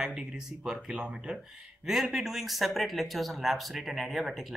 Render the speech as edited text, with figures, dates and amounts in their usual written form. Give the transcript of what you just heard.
degrees C per kilometer. We will be doing separate lectures on lapse rate and adiabatic